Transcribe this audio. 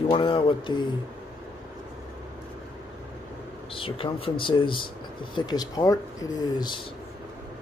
You want to know what the circumference is at the thickest part? It is